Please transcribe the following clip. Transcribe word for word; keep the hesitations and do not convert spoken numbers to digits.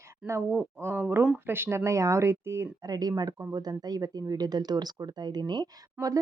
ನಾವು ರೂಮ್ ಫ್ರೆಶ್ನರ್ನ ಯಾವ ರೀತಿ ರೆಡಿ ಮಾಡ್ಕೊಬೋದಂತ ಇವತ್ತಿನ ವೀಡಿಯೋದಲ್ಲಿ ತೋರಿಸ್ಕೊಡ್ತಾ ಇದ್ದೀನಿ. ಮೊದಲು.